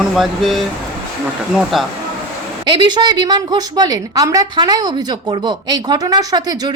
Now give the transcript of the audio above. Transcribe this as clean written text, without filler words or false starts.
বাজবে 9টা। এ বিষয়ে বিমান ঘোষ বলেন, আমরা থানায় অভিযোগ করব। এই ঘটনার সাথে জড়িত।